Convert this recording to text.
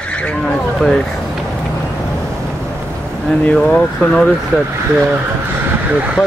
Very nice place. And you'll also notice that there are quite